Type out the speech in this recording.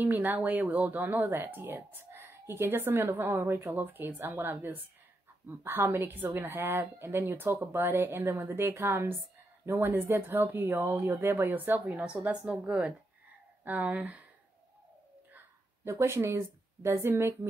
Me in that way, we all don't know that yet. He can just tell me on the phone, oh, Rachel, I love kids. I'm gonna have this. How many kids are we gonna have? And then you talk about it, and then when the day comes, no one is there to help you, y'all. You're there by yourself, you know, so that's no good. The question is, does it make me